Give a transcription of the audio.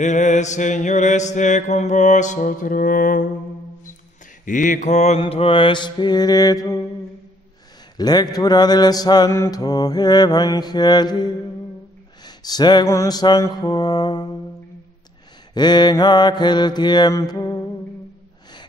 El Señor esté con vosotros y con tu espíritu. Lectura del Santo Evangelio según San Juan. En aquel tiempo,